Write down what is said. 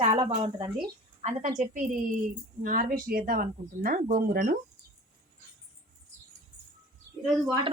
చాలా బాగుంటుందండి. అందుకని చెప్పి ఇది హార్వెస్ట్ చేద్దాం అనుకుంటున్నా గోంగూరను. ఈరోజు వాటర్.